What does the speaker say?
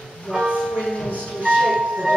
Rough winds do shake the